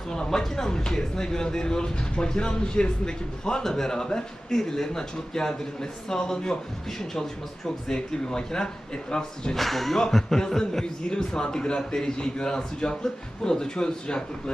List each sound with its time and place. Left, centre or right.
0.1 s a man's voice: centre
7.9 s speech: centre
9.6 s music: centre
10.1 s a man's voice: centre